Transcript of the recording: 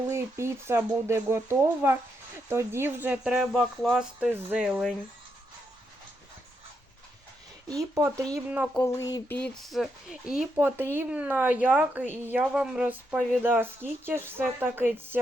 Коли піца буде готова, тоді вже треба класти зелень. І потрібно, як і я вам розповідав, скільки ж все-таки ця.